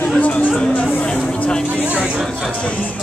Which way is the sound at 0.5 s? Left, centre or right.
Left.